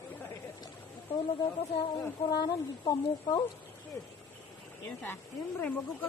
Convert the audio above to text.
Tulog ako sa kuranan, pamukaw. Kinsa? Siyempre, magug ka.